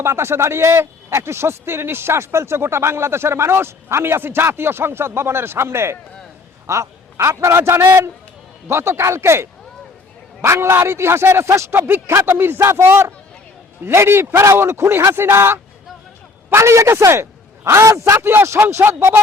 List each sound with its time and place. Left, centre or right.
0.0 s a man's voice: right
11.7 s a man's voice: right
18.2 s speech: right